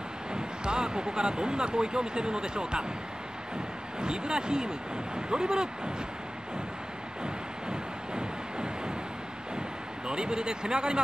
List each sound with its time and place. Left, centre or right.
0.3 s speech: right
4.0 s speech: right
7.2 s a sound: right
10.0 s speech: right